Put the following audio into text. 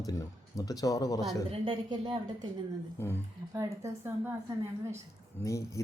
തിന്നും, എന്നിട്ട് ചോറ് കുറച്ച്. 12:30-ക്കല്ലേ അവിടെ തിന്നുന്നത്. അപ്പോൾ അടുത്ത ദിവസം ആകുമ്പോൾ ആ സമയമാകുമ്പോൾ വിശക്കും. നീ.